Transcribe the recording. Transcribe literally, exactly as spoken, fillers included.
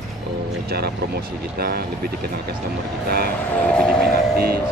eh, cara promosi kita, lebih dikenal customer kita, lebih diminati.